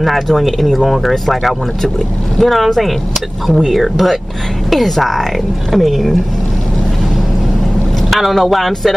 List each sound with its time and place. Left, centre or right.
0.0 s speech: centre
8.1 s speech: centre